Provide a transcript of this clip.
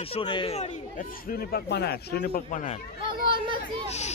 Shuni, e shtyni pak më nalt, shtyni pak më nalt.